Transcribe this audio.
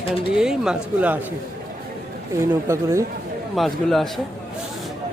এখান দিয়েই মাছগুলো আসে, এই নৌকা করে মাছগুলো আসে।